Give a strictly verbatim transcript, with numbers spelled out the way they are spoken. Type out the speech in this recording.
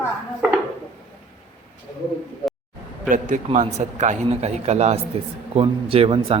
प्रत्येक माणसात काही ना काही कला असतेच. कोण जेवण चांगलं.